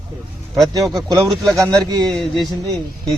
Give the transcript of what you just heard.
ప్రతి ఒక్క కుల వృత్తులకు అందరికీ చేసింది.